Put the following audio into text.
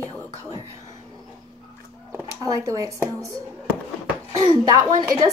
Yellow color. I like the way it smells. That one, it does.